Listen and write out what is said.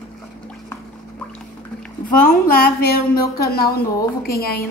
Vão lá ver o meu canal novo, quem ainda